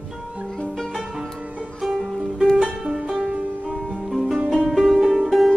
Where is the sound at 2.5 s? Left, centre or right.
Centre.